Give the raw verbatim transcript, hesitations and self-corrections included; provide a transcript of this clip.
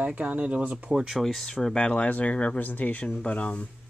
Back on it, it was a poor choice for a Battlizer representation, but um,